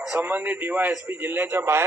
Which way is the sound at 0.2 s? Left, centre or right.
Right.